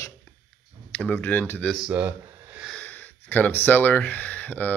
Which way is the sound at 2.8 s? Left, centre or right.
Left.